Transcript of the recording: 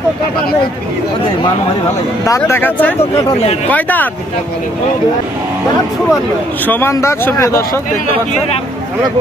দাঁত দেখাচ্ছে, কয় দাঁত? সমান দাঁত। সুপ্রিয় দর্শক দেখতে পাচ্ছেন।